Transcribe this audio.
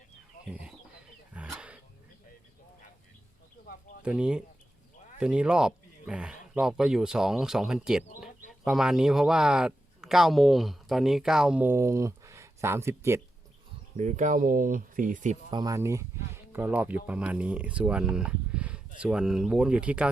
โอเค ตัวนี้รอบก็อยู่2 2007ประมาณนี้เพราะว่า9โมงตอนนี้9โมง37หรือ9โมง40ประมาณนี้ ก็รอบอยู่ประมาณนี้ ส่วนโวลต์อยู่ที่